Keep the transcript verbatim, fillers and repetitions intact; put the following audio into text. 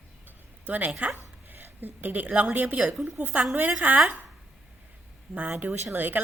ตัวไหนคะ เด็กๆ ลองเรียงประโยชน์ให้คุณครูฟังด้วยนะคะ มาดูเฉลยกัน